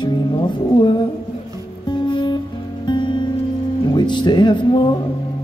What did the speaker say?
Dream of a world in which they have more.